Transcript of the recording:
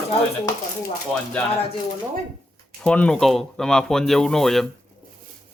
જાઉં છું ઉપર હુવા. ફોન જાણે. મારા જેવો ન હોય ને. ફોનનું કહું, તમારા ફોન જેવું ન હોય એમ.